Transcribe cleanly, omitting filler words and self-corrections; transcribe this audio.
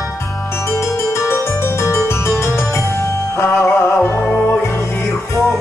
青い。